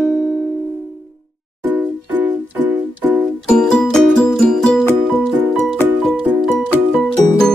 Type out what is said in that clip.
(no speech)